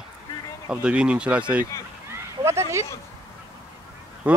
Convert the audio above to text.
Of the evening, shall I say. What the need?